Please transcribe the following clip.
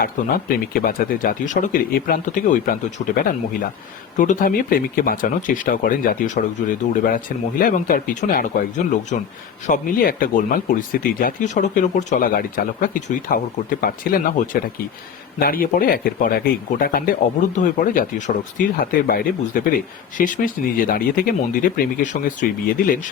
আর্তনাদ, প্রেমিককে বাঁচাতে জাতীয় সড়কের এ প্রান্ত থেকে ওই প্রান্ত ছুটে বেড়ান মহিলা। টোটো থামিয়ে প্রেমিককে বাঁচানোর চেষ্টাও করেন। জাতীয় সড়ক জুড়ে দৌড়ে বেড়াচ্ছেন মহিলা এবং তার পিছনে আরো কয়েকজন লোকজন। সব মিলিয়ে একটা গোলমাল পরিস্থিতি। জাতীয় সড়কের ওপর চলা গাড়ির চালকরা কিছুই ঠাহর করতে পারছিলেন না হচ্ছেটা কি। দাঁড়িয়ে পড়ে একের পর এক। গোটা কাণ্ডে অবরুদ্ধ হয়ে পড়ে জাতীয় সড়ক। স্ত্রীর হাতের বাইরে বুঝতে পেরে শেষমেশ নিজে দাঁড়িয়ে থেকে মন্দিরে প্রেমিকের সঙ্গে স্ত্রীর বিয়ে দিলেন।